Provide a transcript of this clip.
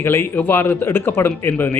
எவ்வாறு எடுக்கப்படும் என்பதனை.